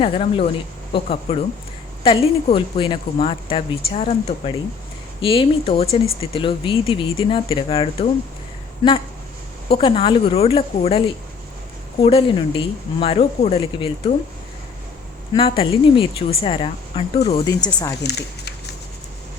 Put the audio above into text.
నగరంలోని ఒకప్పుడు తల్లిని కోల్పోయిన కుమార్తె విచారంతో పడి ఏమీ తోచని స్థితిలో వీధి వీధినా తిరగాడుతూ ఒక 4 రోడ్ల కూడలి నుండి మరో కూడలికి వెళ్తూ, నా తల్లిని మీరు చూశారా అంటూ రోదించసాగింది.